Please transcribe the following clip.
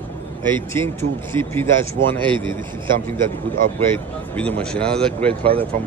18 to CP-180. This is something that you could upgrade with the machine. Another great product from